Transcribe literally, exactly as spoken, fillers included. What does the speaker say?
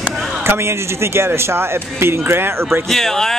Coming in, did you think you had a shot at beating Grant or breaking four? Yeah, I.